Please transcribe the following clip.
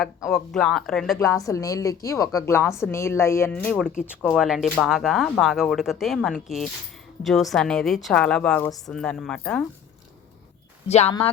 2 గ్లాసుల నీళ్ళకి ఒక గ్లాసు నీళ్ళు అవన్నీ ఉడికించుకోవాలండి. బాగా బాగా ఉడికితే మనకి జ్యూస్ అనేది చాలా బాగా వస్తుందన్నమాట. జామా.